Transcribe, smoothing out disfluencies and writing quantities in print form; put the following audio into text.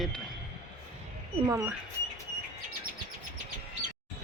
એટલે. મમ્મા.